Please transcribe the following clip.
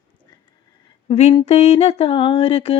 వింతైన తారక.